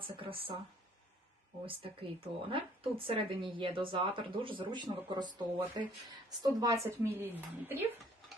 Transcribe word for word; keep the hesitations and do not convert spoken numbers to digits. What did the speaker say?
Це краса. Ось такий тонер. Тут всередині є дозатор, дуже зручно використовувати. сто двадцять мілілітрів.